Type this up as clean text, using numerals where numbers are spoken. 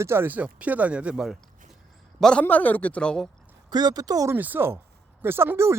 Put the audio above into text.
짤 있어요. 피해 다녀야 돼, 말. 말 한 마리가 이렇게 있더라고. 그 옆에 또 오름 있어. 그 쌍벽을.